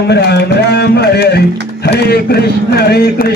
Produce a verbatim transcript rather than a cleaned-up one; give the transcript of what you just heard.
Ram Ram Hare Hare, Hare Krishna Hare Krishna.